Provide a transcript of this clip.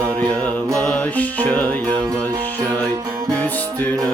Yavaşça yavaşça üstüne.